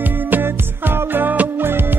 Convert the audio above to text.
It's Halloween.